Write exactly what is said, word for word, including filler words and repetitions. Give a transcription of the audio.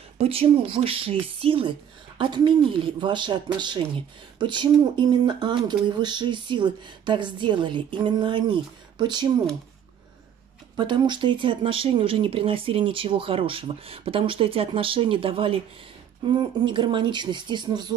Почему высшие силы отменили ваши отношения? Почему именно ангелы и высшие силы так сделали? Именно они. Почему? Потому что эти отношения уже не приносили ничего хорошего. Потому что эти отношения давали, ну, негармоничность, стиснув зубы.